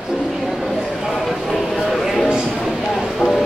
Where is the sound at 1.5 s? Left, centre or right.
Centre.